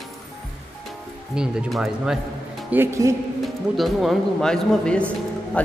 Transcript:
Linda demais, não é? E aqui, mudando o ângulo mais uma vez, a